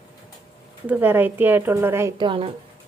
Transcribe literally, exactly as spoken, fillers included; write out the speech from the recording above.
ഇത് വെറൈറ്റി ആയിട്ടുള്ളൊരു ഐറ്റമാണ്.